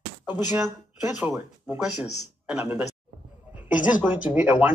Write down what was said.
Abusua, straightforward, mo questions ɛna mebɛ. Is this going to be a one?